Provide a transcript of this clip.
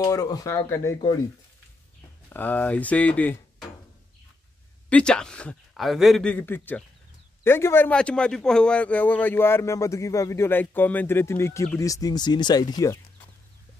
How can I call it? He said, picture, a very big picture. Thank you very much, my people, wherever you are. Remember to give a video like, comment. Let me keep these things inside here.